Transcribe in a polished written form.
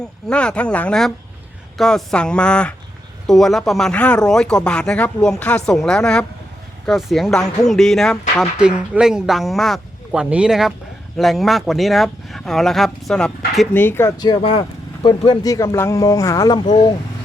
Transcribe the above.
หน้าทั้งหลังนะครับ ก็สั่งมา ตัวละประมาณ 500 กว่าบาทนะครับ รวมค่าส่งแล้วนะครับ ก็เสียงดังพุ่งดีนะครับ ความจริงเร่งดังมากกว่านี้นะครับ แรงมากกว่านี้นะครับ เอาละครับสำหรับคลิปนี้ก็เชื่อว่าเพื่อนๆที่กำลังมองหาลำโพง